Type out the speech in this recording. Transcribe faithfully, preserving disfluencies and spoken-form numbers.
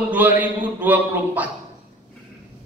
dua ribu dua puluh empat.